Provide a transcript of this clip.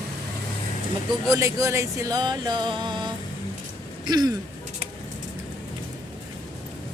Magugulay-gulay si Lolo.